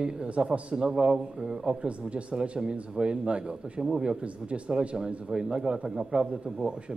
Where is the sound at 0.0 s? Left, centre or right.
Right.